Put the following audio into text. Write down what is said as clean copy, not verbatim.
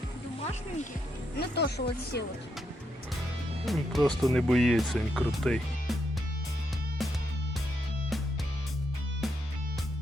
Домашненькі. Не то, що оці от. Він просто не боїться, він крутий.